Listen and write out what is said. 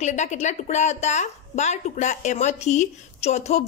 ચોકલેટના કેટલા ટુકડા હતા? 12 ટુકડા. એમાંથી ચોથો.